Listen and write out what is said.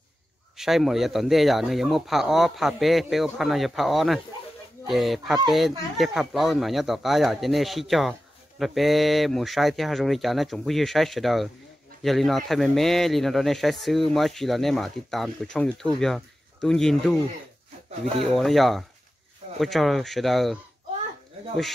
Saib mus yav tom ntej yom, nws yuav muaj phaj ob phaj peb, peb ua phaj no yog phaj ob na. Ces phaj peb thiab phaj plaub mas nyob tom qab yom, ces nej sib cog nrog peb mus saib thiab ho zoo li cas na tsoom phooj ywg saib sawv daws. Yog li no thaij me me li no rau nej saib xwb, muaj dab tsi los nej mam tiv tam kuv tshooj YouTube yog Tub Ncig Ntuj video na yom. Ua tsaug sawv daws.